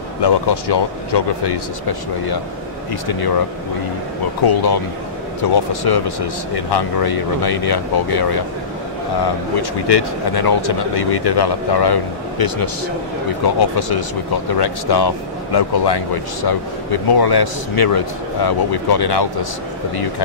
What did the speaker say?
Lower cost geographies, especially Eastern Europe. We were called on to offer services in Hungary, Romania, Bulgaria, which we did, and then ultimately we developed our own business. We've got offices, we've got direct staff, local language, so we've more or less mirrored what we've got in Altus for the UK.